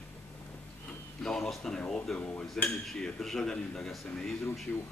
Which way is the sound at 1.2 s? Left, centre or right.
Centre.